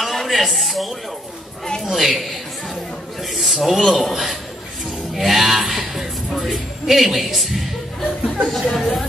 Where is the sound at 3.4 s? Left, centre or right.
Centre.